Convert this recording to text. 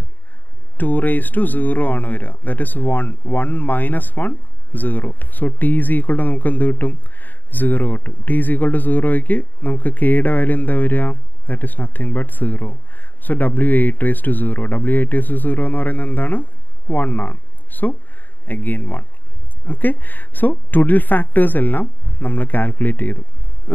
2 raise to 0 ആണ് വരിക. That is 1. 1 minus 1, 0. So T is equal to നമുക്ക് എന്ത് കിട്ടും? 0 കിട്ടും. T is equal to 0യ്ക്ക് നമുക്ക് കെയുടെ വാല്യൂ എന്താ വരിക? That is nothing but 0. So W 8 raise to 0. W 8 raise to 0 എന്ന് പറയുന്നത് എന്താണ്? 1 ആണ്. So again 1. Okay, so twiddle factors എല്ലാം നമ്മൾ കാൽക്കുലേറ്റ് ചെയ്തു.